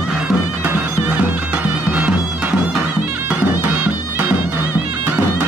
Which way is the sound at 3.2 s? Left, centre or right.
Right.